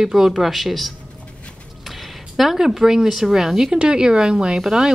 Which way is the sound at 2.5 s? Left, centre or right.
Centre.